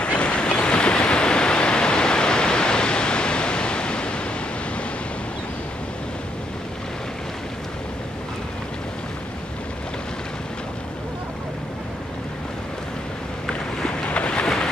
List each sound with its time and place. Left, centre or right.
0.0 s waves: left
14.0 s vehicle: left